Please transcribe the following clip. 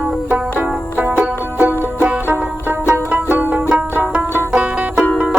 (no speech)